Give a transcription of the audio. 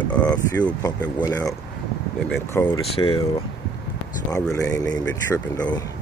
Fuel pump had went out. They been cold as hell. So I really ain't even been tripping though.